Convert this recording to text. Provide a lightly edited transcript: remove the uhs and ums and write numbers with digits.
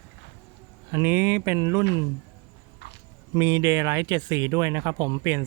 อันนี้เป็นรุ่น มี Daylight 7 สีด้วยนะครับผมเปลี่ยน